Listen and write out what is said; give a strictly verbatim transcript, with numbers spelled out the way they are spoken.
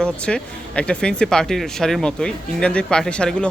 হচ্ছে একটা ফেন্সি পার্টির শাড়ির মতোই, ইন্ডিয়ান যে পার্টির শাড়িগুলো।